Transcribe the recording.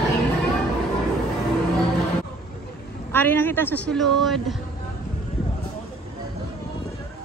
Ari na kita sa sulod.